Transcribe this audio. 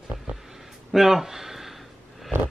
Now,